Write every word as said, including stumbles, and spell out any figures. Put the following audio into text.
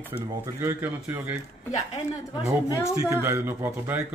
Vinden we altijd leuker natuurlijk. Ja, en het was En hopen we ook stiekem dat er nog wat erbij komt.